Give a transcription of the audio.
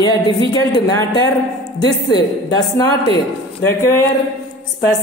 A difficult matter. This does not require special.